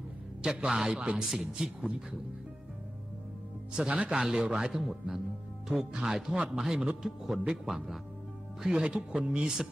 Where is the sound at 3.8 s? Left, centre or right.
Centre.